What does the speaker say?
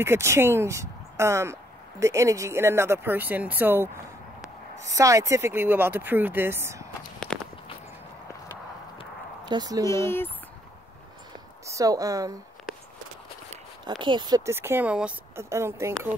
We could change the energy in another person. So scientifically, we're about to prove this. That's Luna. Peace. So I can't flip this camera once. I don't think. Hold.